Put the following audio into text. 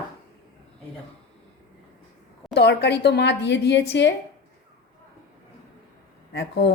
এই দেখো তরকারি তো মা দিয়ে দিয়েছে। দেখো।